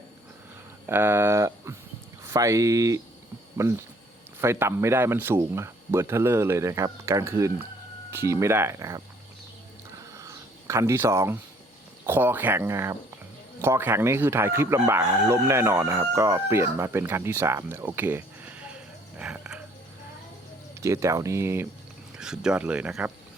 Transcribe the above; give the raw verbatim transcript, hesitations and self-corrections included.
เอ่อ ไฟ มัน ไฟต่ำไม่ได้มันสูงอะเบิดเทเลอร์เลยนะครับ กลางคืนขี่ไม่ได้นะครับ คันที่สอง คอแข็งนะครับ คอแข็งนี่คือถ่ายคลิปลำบากนะล้มแน่นอนนะครับ ก็เปลี่ยนมาเป็นคันที่สามเนี่ยโอเค นะฮะ เจ๊แต๋วนี่ สุดยอดเลยนะครับ